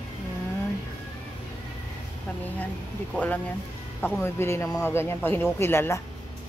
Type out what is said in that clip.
Yan. Kamihan. Hindi ko alam yan. Ako bumibili ng mga ganyan pag hindi ko kilala.